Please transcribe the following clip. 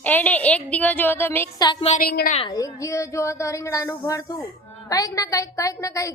એને એક દિવસ જોવો તો મિક્સ શાકમાં રીંગણા, એક દિવસ જોવો તો રીંગણાનું ભરથું, કંઈક ના કંઈક, કંઈક ના કંઈક.